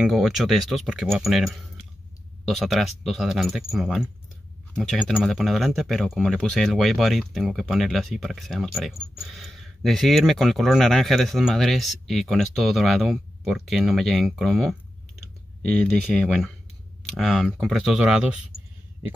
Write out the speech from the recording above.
Tengo 8 de estos porque voy a poner dos atrás, dos adelante, como van. Mucha gente nomás le pone adelante, pero como le puse el wide body, tengo que ponerle así para que sea más parejo. Decidí irme con el color naranja de esas madres y con esto dorado porque no me llega en cromo. Y dije, bueno, compré estos dorados. Y